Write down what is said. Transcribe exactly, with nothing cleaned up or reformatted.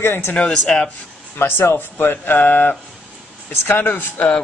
Getting to know this app myself, but uh, it's kind of uh,